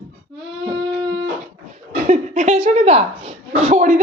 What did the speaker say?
Sunita.